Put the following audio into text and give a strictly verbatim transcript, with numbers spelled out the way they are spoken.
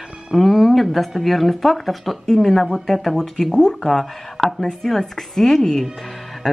Нет достоверных фактов, что именно вот эта вот фигурка относилась к серии.